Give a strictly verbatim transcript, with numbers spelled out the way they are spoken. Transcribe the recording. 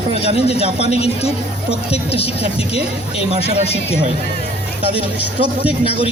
আপনারা জানেন যে জাপানে কিন্তু প্রত্যেকটা শিক্ষার্থীকে এই মার্শাল আর্ট শিখতে হয়। তাদের প্রত্যেক নাগরিক।